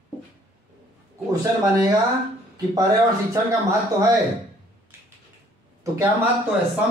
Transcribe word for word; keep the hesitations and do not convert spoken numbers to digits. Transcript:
Question बनेगा कि पर्यावरण शिक्षण का महत्व है, तो क्या महत्व है?